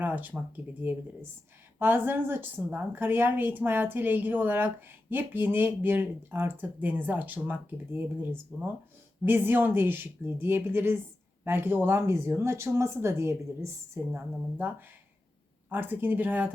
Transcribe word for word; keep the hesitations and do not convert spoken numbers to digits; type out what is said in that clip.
Açmak gibi diyebiliriz. Bazılarınız açısından kariyer ve eğitim hayatı ile ilgili olarak yepyeni bir artık denize açılmak gibi diyebiliriz bunu. Vizyon değişikliği diyebiliriz. Belki de olan vizyonun açılması da diyebiliriz senin anlamında. Artık yeni bir hayata